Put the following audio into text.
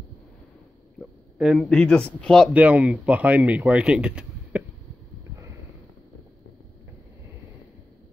And he just plopped down behind me where I can't get to him.